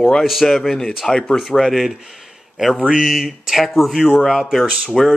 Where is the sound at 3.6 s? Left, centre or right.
Centre.